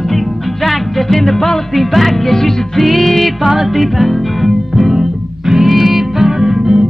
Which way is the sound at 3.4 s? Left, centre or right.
Centre.